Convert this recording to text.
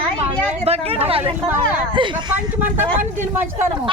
ప్రపంచమంతా పని దీని మంచితనము.